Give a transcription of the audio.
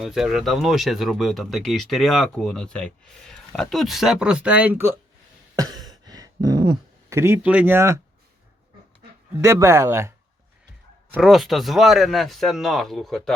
Це вже давно ще зробив, там такий штиряк, воно цей. А тут все простенько. Ну, кріплення дебеле. Просто зварене, все наглухо. Так.